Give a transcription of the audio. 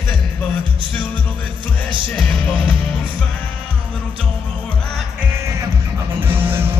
But still a little bit flesh and bone. Found little don't know where I am. I'm a little bit.